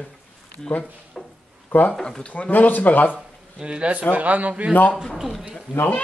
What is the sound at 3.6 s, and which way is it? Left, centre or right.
Speech, right.